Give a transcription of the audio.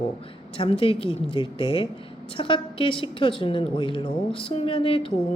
잠들기 힘들 때 차갑게 식혀주는 오일로 숙면에 도움.